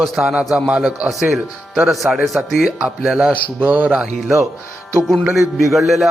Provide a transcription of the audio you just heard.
स्थानाचा मालक असेल तर साडेसाती आपल्याला शुभ राहील. तो कुंडलीत बिघडलेल्या.